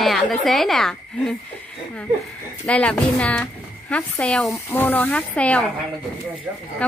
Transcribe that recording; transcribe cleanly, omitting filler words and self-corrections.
Nè, anh tài xế nè. Đây là pin half cell, mono half cell.